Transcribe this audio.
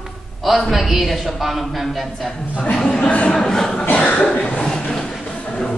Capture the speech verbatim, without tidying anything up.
Az meg édesapának nem tetszett.